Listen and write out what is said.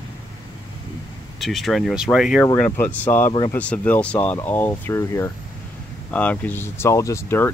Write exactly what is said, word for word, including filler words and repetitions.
Too strenuous. Right here, we're gonna put sod. We're gonna put Seville sod all through here because um, it's all just dirt.